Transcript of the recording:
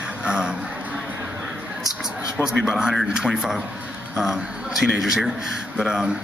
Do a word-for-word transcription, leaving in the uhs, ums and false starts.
Um, it's supposed to be about a hundred twenty-five um, teenagers here, but um,